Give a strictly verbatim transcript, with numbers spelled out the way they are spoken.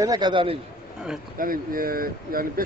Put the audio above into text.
Kadar Evet. Yani e, yani.